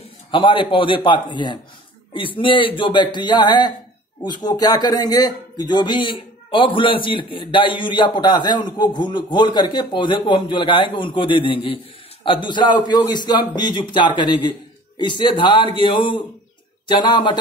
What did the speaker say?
हमारे पौधे पाते हैं। इसमें जो बैक्टीरिया है उसको क्या करेंगे कि जो भी अघुलनशील die urea potash है उनको घोल करके पौधे को हम जो लगाएंगे उनको दे देंगे। और दूसरा उपयोग इसका हम बीज उपचार करेंगे। इससे धान, गेहूं, चना, मटर।